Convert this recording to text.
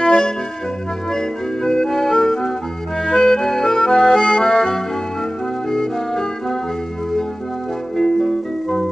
(no speech)